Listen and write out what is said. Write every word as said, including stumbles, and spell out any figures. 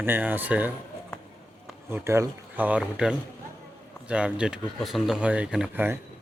এখানে আছে হোটেল, খাওয়ার হোটেল, যার যেটুকু পছন্দ হয় এখানে খায়।